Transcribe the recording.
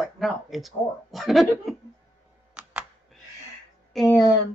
Like, no, it's Coral. And